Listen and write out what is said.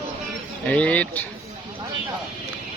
8.